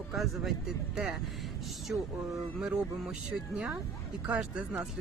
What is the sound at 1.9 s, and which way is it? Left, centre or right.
Speech, right.